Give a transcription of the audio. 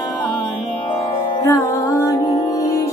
প্রাণী।